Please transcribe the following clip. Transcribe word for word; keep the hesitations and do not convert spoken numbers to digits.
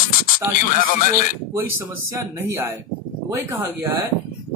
ताकि किसी को कोई समस्या नहीं आए। वही कहा गया है।